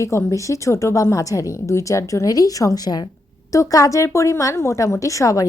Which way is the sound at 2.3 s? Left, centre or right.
Left.